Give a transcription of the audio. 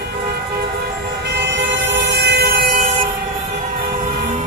(no speech)